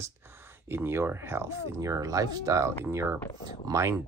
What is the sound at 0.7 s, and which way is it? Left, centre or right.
Speech, right.